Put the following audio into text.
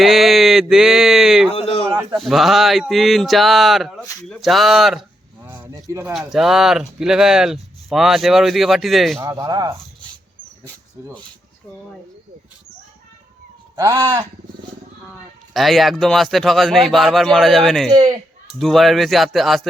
দে দে ভাই, 3 4 4 4 পিলে ফেল, 5। এবার ওইদিকে পাঠিয়ে দে। এই একদম আস্তে ঠকাস নেই, বারবার মারা যাবে না, দুবারের বেশি আস্তে আস্তে।